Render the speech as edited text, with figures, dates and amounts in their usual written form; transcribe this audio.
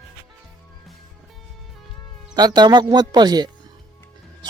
તાર તમાકુમાં જ પડશે.